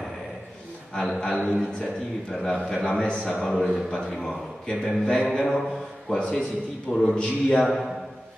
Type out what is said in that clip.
alle iniziative per la messa a valore del patrimonio, che ben vengano qualsiasi tipologia.